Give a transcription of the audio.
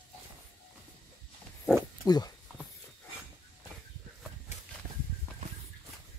Ui giời.